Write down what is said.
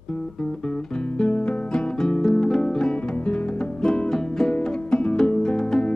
(no speech)